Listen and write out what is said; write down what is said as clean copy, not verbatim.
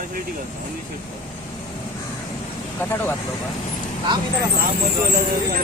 कथाडो घातलो का?